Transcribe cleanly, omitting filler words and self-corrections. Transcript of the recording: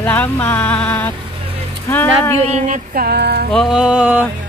Salamat. Hi. Love you, ingat ka. Oo.